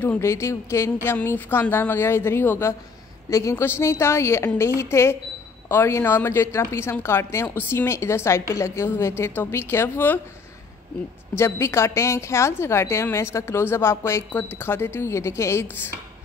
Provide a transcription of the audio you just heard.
ढूंढ रही थी कि इनके अम्मी ख़ानदान वगैरह इधर ही होगा, लेकिन कुछ नहीं था, ये अंडे ही थे। और ये नॉर्मल जो इतना पीस हम काटते हैं उसी में इधर साइड पे लगे हुए थे। तो बी केयरफुल, जब भी काटें ख्याल से काटें। मैं इसका क्लोज़अप आपको एक को दिखा देती हूँ। ये देखें एग्स।